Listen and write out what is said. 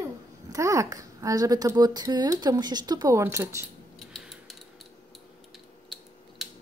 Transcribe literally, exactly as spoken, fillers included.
Tak, ale żeby to było two, to musisz tu połączyć.